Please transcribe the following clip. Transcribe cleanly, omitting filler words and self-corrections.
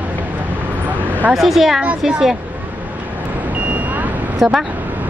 好，谢谢啊，谢谢。走吧。